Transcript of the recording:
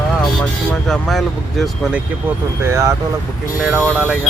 మంచి మంచి అమ్మాయిలు బుక్ చేసుకొని ఎక్కిపోతుంటే ఆటోలకు బుకింగ్ లేడవడాలి.